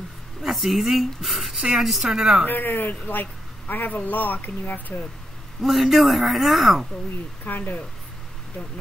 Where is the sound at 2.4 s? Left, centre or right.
Left.